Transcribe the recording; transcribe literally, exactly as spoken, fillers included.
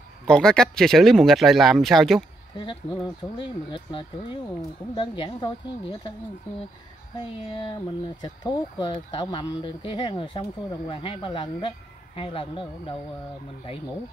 Còn cái cách xử lý mùa nghịch là làm sao chú? Cái cách xử lý mùa nghịch là chủ yếu cũng đơn giản thôi chứ gì hết. Cái mình xịt thuốc rồi tạo mầm đường kia rồi xong xuôi đồng hoàng hai ba lần đó, hai lần đó bắt đầu mình đậy mũ.